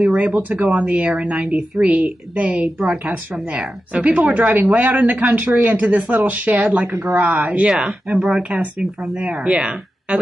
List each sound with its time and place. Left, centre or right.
0.1 s a woman's voice: right